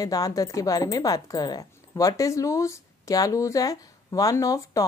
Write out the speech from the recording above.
दांत दर्द के बारे में बात कर रहा है। What is loose? क्या लूज है? One of